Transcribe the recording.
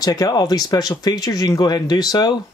Check out all these special features. You can go ahead and do so.